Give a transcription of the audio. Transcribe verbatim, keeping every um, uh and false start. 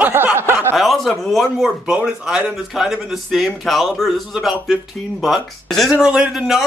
I also have one more bonus item that's kind of in the same caliber. This was about fifteen bucks. This isn't related to Naruto.